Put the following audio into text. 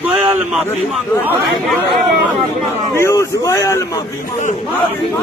गोयल माफी मांगो, पीयूष गोयल माफी मांगो।